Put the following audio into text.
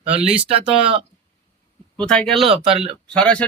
তো লিস্টটা তো কোথায় গেল? তার সরাসরি।